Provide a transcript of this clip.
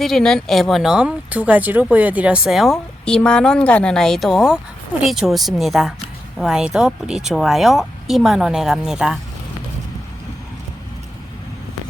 드리는 에버넘 두 가지로 보여드렸어요. 2만원 가는 아이도 뿌리 좋습니다. 이 아이도 뿌리 좋아요. 2만원에 갑니다.